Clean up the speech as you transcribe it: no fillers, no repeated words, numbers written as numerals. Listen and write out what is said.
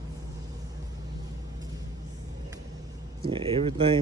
Yeah, everything